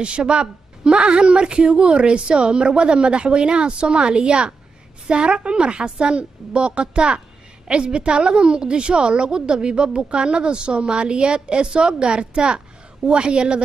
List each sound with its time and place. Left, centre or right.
0.0 s a woman's voice: right